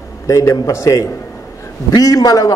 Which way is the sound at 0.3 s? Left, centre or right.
Left.